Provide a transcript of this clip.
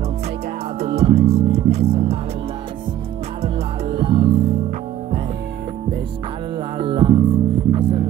Don't take her out to lunch. It's a lot of lust, not a lot of love. Ay, bitch, not a lot of love. It's a